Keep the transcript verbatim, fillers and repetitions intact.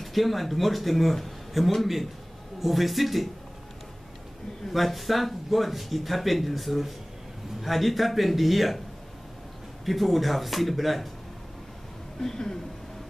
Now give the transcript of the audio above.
Came and demolished a, mo- a monument of a city. But thank God it happened in Soroti. Had it happened here, people would have seen blood.